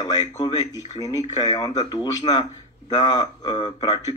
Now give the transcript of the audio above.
Lekove i klinika je onda dužna da praktično